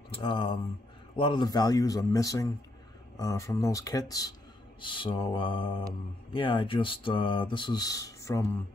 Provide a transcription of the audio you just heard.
A lot of the values are missing from those kits. So yeah, I just this is from